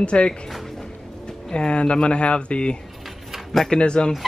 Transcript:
Intake, and I'm going to have the mechanism.